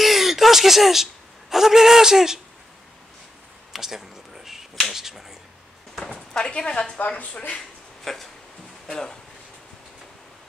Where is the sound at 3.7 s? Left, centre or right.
Centre.